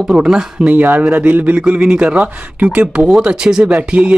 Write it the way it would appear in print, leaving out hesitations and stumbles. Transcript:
ऊपर उठना नहीं यार, मेरा दिल बिल्कुल भी नहीं कर रहा, क्योंकि बहुत अच्छे से बैठी है ये।